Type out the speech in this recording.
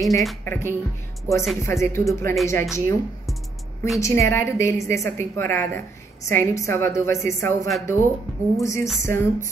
Né? Para quem gosta de fazer tudo planejadinho. O itinerário deles dessa temporada, saindo de Salvador, vai ser Salvador, Búzios, Santos.